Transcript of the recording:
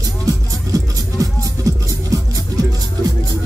Qu'est-ce que vous voulez?